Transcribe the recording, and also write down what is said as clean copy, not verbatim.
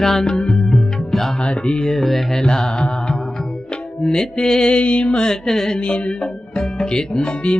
රන් දහදිය වැහැලා නෙතේ ඉමට නිල් කෙත්.